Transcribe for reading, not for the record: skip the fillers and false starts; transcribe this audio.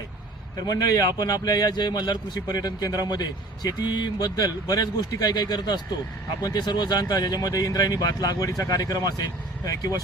तर मंडळी, आपण आपल्या या जय मल्हार कृषी पर्यटन केंद्रामध्ये शेतीबद्दल बऱ्याच गोष्टी काही काही करत असतो. आपण ते सर्व जाणता, ज्याच्यामध्ये इंद्रायणी भात लागवडीचा कार्यक्रम असेल किंवा.